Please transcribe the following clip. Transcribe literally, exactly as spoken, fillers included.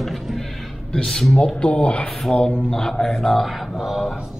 Das Motto von einer äh,